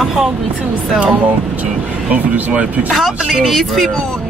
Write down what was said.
I'm hungry too, so. I'm hungry too. Hopefully somebody picks up. Hopefully these people